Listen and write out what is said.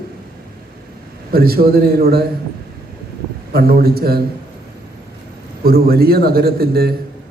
പരിശോധനയിലൂടെ കണ്ണോടിച്ചാൽ ഒരു വലിയ നഗരത്തിന്റെ